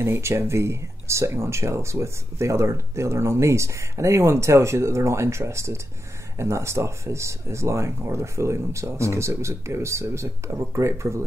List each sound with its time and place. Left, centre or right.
0.0 s speech: right